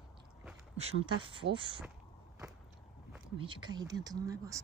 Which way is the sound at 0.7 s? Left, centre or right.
Right.